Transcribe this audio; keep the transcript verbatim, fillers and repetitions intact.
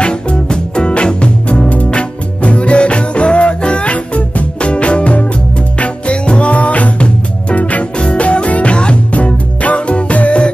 You did go now, King War. We got one day.